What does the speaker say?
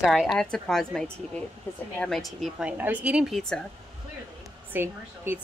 Sorry, I have to pause my TV because I have my TV playing. I was eating pizza. See, pizza.